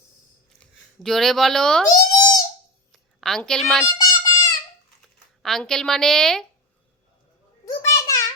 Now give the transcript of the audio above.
জোরে বলো। আঙ্কেল মানে?